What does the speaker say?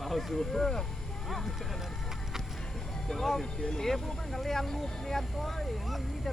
เอาสู้ เออ แต่ว่า เตะปุ๊บมันก็แล่นลูกแล่นต่อยมันมีแต่